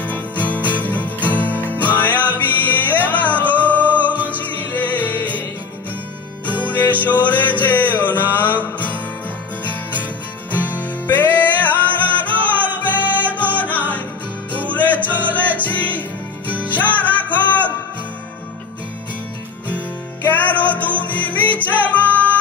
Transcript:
মায়াবী এ বাঁধন ছিলে, দূরে সরে যেও না। পেয়ে হারানোর বেদনায় উড়ে চলেছি সারাক্ষণ, কেন তুমি মিছে?